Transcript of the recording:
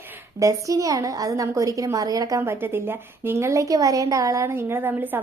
ഡെസ്റ്റിനിയാണ്, അത് നമുക്ക് ഒരിക്കലും മറികടക്കാൻ പറ്റത്തില്ല. നിങ്ങളിലേക്ക് വരേണ്ട ആളാണ്, നിങ്ങൾ തമ്മിൽ.